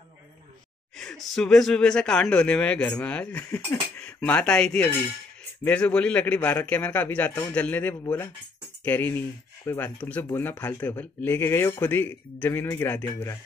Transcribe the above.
सुबह सुबह से कांड होने में है घर में आज। माता आई थी अभी, मेरे से बोली लकड़ी बाहर रखी है, मैंने कहा अभी जाता हूँ जलने दे, बोला कह रही नहीं कोई बात नहीं, तुमसे बोलना फालतू है, भल लेके गई और खुद ही जमीन में गिरा दिया पूरा।